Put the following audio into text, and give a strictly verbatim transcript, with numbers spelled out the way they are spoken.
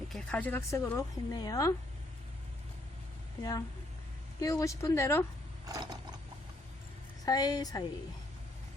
이렇게 가지각색으로 했네요. 그냥 끼우고 싶은 대로 사이사이.